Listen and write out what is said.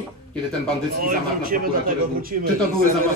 Kiedy ten bandycki zamach na prokuraturę był? Czy to były zamachy?